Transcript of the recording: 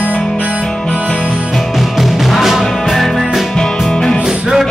I'm a madman.